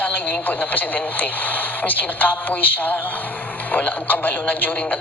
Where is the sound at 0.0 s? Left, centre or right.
Left.